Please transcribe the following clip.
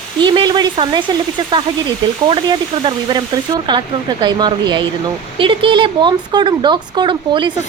Email വഴി സന്ദേശം ലഭിച്ച സാഹചര്യത്തിൽ കോടതി അധികൃതർ വിവരം തൃശൂർ കളക്ടർക്ക് കൈമാറുകയായിരുന്നു. ഇടുക്കിയിലെ ബോംബ് സ്ക്വാഡും ഡോഗ് സ്ക്വാഡും പോലീസും.